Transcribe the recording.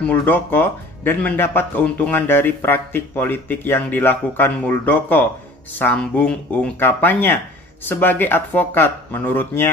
Moeldoko dan mendapat keuntungan dari praktik politik yang dilakukan Moeldoko, sambung ungkapannya. Sebagai advokat, menurutnya